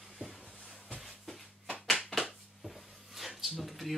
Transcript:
It's another video.